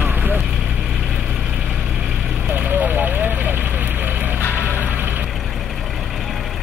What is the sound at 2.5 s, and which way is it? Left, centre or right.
Vehicle, right.